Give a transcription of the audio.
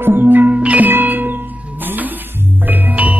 (no speech)